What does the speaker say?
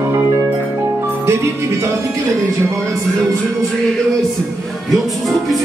Dediğim gibi daha bir kere diyeceğim, Allah size uzun uzun ömür versin. Yoksuzluk.